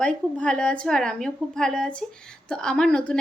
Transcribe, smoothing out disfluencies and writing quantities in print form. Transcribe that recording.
সবাই খুব ভালো আছো আর আমিও খুব ভালো আছি। তো আমার নতুন